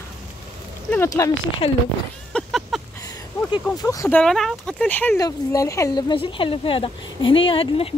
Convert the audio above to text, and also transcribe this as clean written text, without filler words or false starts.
لا ما طلع ماشي الحلوف، هو كيكون في الخضر وأنا عاود قلت له الحلوف، لا الحلوف ماشي الحلوف هذا. هنايا هاد المحميه.